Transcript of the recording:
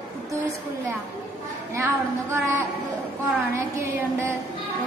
പുത്തൂർ സ്കൂളിലാണ്. പിന്നെ അവിടുന്ന് കുറേ കൊറോണയൊക്കെ ആയതുകൊണ്ട്.